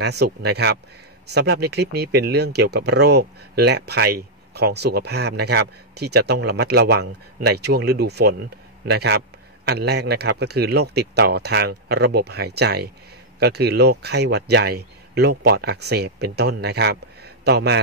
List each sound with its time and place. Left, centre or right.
0.0 s speech: right